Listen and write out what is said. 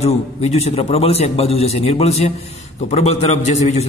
વિદ્યુત ક્ષેત્ર પ્રબળ છે, એક બાજુ જે છે નિર્બળ છે. તો પ્રબળ તરફ જે છે વિદ્યુત.